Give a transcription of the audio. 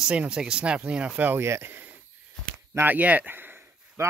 Seen him take a snap in the NFL yet. Not yet. But